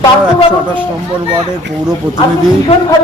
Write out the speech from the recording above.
128 নম্বর ওয়ার্ডের পৌর প্রতিনিধি।